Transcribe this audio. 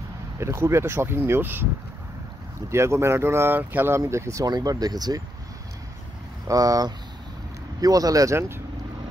এটা খুবই একটা শকিং নিউজ। ডিয়েগো ম্যারাডোনার খেলা আমি দেখেছি, অনেকবার দেখেছি। He was a legend.